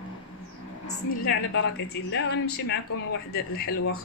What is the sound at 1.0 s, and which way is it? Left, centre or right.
A woman's voice, left.